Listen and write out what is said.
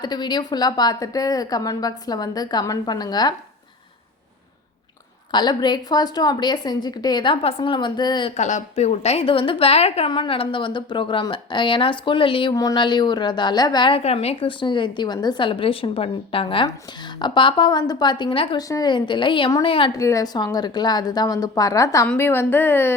பார்த்துட்டு வீடியோ ஃபுல்லாக பார்த்துட்டு கமெண்ட் பாக்ஸில் வந்து கமெண்ட் பண்ணுங்கள். காலைல பிரேக்ஃபாஸ்ட்டும் அப்படியே செஞ்சுக்கிட்டே தான் பசங்களை வந்து கிளப்பி விட்டேன். இது வந்து வியாழக்கிழமை நடந்த வந்து ப்ரோக்ராம். ஏன்னா ஸ்கூலில் லீவ் 3 நாள் லீவ் விட்றதால வியாழக்கிழமையே கிருஷ்ண ஜெயந்தி வந்து செலிப்ரேஷன் பண்ணிட்டாங்க. பாப்பா வந்து பார்த்திங்கன்னா கிருஷ்ண ஜெயந்தியில் யமுனை ஆற்றில் சாங் இருக்குல்ல, அதுதான் வந்து பாடுறா. தம்பி வந்து